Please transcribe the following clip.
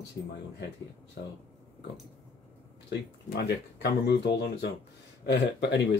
See my own head here. So go. See, magic. Camera moved all on its own. But anyways.